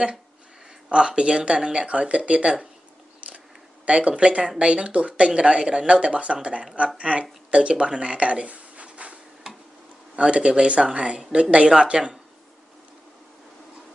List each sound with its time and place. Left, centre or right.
0.8 s speech: right
3.2 s camera: right
3.8 s speech: right
9.5 s tick-tock: centre
10.1 s speech: right